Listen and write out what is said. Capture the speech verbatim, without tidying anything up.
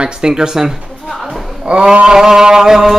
Mike Stinkerson. Oh.